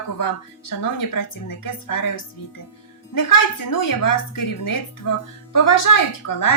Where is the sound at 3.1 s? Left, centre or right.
Left.